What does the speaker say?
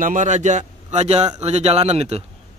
Nama raja jalanan itu.